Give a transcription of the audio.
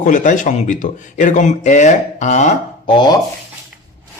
হলে তাই সংবৃত। এরকম এ, আ, অ।